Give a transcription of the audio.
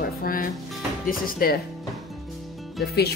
Frying. This is the fish.